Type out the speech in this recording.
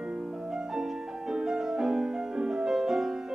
(no speech)